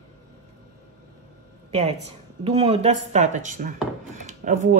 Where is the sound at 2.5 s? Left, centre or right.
Centre.